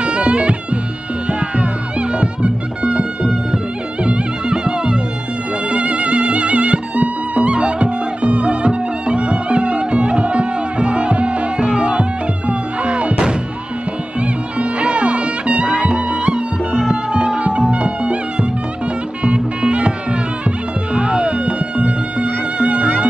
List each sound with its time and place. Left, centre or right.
0.0 s music: right
1.6 s music: right
15.6 s music: centre
15.9 s music: right